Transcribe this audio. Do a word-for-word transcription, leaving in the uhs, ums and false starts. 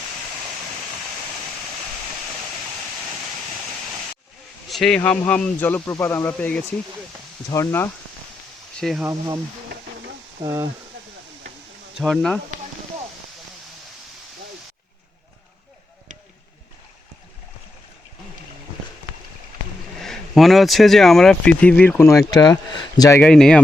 সেই হামহাম জলপ্রপাত আমরা পেয়ে গেছি, ঝর্ণা, সেই হাম হাম ঝর্ণা। মনে হচ্ছে যে আমরা পৃথিবীর কোনো একটা জায়গায় নেই।